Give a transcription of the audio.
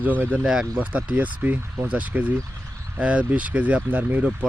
জমির জন্য এক বস্তা TSP 50 KG, 20 KG আপনার মিউরো।